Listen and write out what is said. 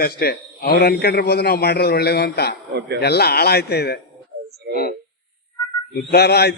ಅಷ್ಟೇ. ಅವ್ರು ಅನ್ಕೊಂಡಿರ್ಬೋದು ನಾವು ಮಾಡಿರೋದು ಒಳ್ಳೇದು ಅಂತ. ಎಲ್ಲ ಹಾಳಾಯ್ತಾ ಇದೆ. ಉದ್ಧಾರ ಆಯ್ತು.